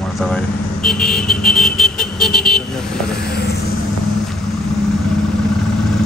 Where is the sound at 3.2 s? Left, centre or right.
Left.